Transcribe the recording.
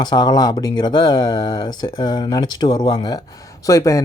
ஆகலாம் அப்படிங்கிறத நினச்சிட்டு வருவாங்க. ஸோ இப்போ.